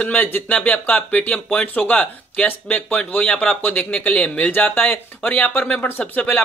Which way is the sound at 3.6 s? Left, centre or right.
Left.